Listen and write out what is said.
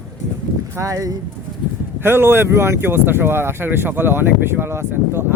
Hi, hello everyone, কি অবস্থা সবার? আশা করি সকলে অনেক বেশি ভালো আছেন। তো।